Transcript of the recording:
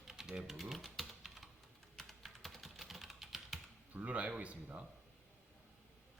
Nav blue라 해보겠습니다.